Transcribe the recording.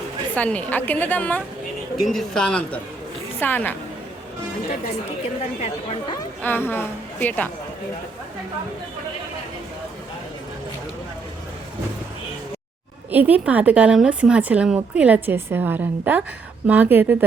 సన్ని. ఆ కిందదమ్మా? కింది స్థానం అంటారు. సానా. అంటే దానికి కింద పెట్టకుండా. ఆహా, పీట. ఇది పాతకాలంలో సింహాచలం మొక్కు ఇలా చేసేవారంట. మాకైతే.